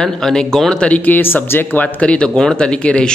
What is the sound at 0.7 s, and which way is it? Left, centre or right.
Speech, left.